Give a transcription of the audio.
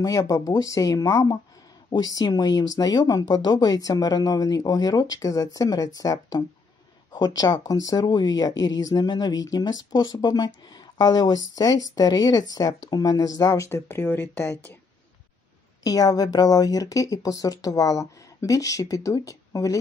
Моя бабуся, і мама. Усім моїм знайомим подобаються мариновані огірочки за цим рецептом. Хоча консервую я і різними новітніми способами, але ось цей старий рецепт у мене завжди в пріоритеті. Я вибрала огірки і посортувала. Більші підуть в